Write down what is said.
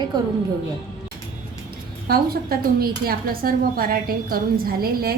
करून घेऊया. पाहू शकता तुम्ही, इथे आपलं सर्व पराठे करून झालेले आहेत.